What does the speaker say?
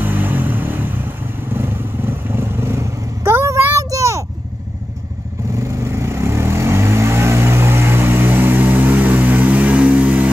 Go around it!